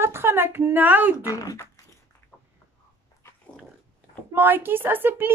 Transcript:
Wat gaan ek nou doen? Maatjies, asseblief.